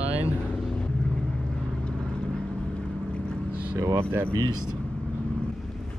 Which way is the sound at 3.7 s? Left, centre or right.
Right.